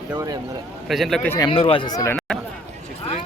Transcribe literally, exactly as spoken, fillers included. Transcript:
Present location ఎమ్నూరు వాసెస్లేనా? Six three.